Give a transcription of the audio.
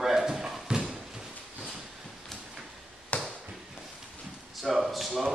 Red. So slow.